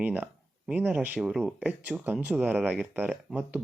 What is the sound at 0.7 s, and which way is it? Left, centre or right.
Speech, right.